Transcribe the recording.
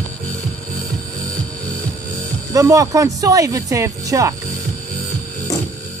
The more conservative Chuck.